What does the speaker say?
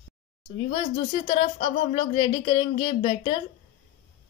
तो व्यूअर्स, दूसरी तरफ अब हम लोग रेडी करेंगे बैटर।